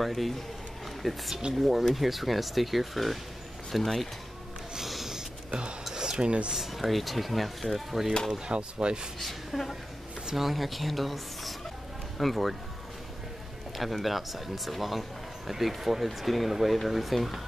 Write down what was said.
Friday. It's warm in here, so we're gonna stay here for the night. Oh, Serena's already taking after a 40-year-old housewife. Smelling her candles. I'm bored. I haven't been outside in so long. My big forehead's getting in the way of everything.